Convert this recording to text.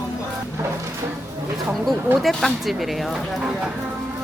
전국 5대 빵집이래요.